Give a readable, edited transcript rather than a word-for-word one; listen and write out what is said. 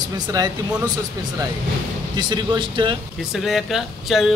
Suspensor आहे ती mono suspensor आहे. तिसरी गोष्ट, हे सगळे एका चावी.